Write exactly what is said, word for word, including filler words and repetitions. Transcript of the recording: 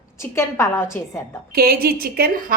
Chicken pulao చేసేద్దాం. KG chicken.